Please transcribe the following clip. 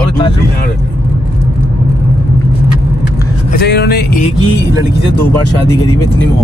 अच्छा, इन्होंने एक ही लड़की से दो बार शादी करी है, इतनी।